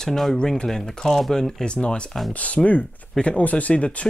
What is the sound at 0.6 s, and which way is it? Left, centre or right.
Speech, centre.